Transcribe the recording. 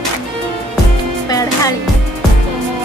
ପେଢ଼ାଳି।